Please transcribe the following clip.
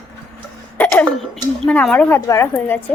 মানে আমারও ভাত বাড়া হয়ে গেছে।